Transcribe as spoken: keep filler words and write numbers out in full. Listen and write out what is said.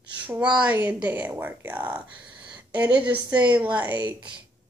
trying day at work, y'all. And it just seemed like